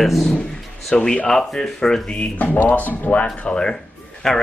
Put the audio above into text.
So we opted for the gloss black color.